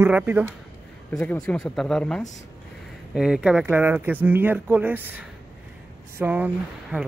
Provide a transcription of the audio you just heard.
Muy rápido, pensé que nos íbamos a tardar más. Cabe aclarar que es miércoles, son